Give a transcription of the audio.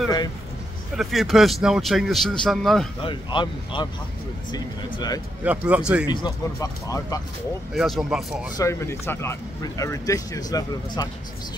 Game. Had a few personnel changes since then, though. No, I'm happy with the team, you know, today. You happy with that team? He's not gone back five, back four. He has gone back five. So many attack, like a ridiculous level of attacking.